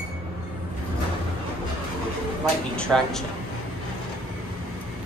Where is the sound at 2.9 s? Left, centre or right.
Centre.